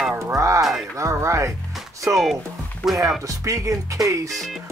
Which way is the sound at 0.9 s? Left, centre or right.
Right.